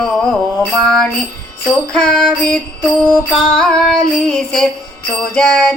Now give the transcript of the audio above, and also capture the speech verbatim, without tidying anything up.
Shiromani ಸುಖವಿತ್ತು ಪಾಲಿಸೆ Sujana.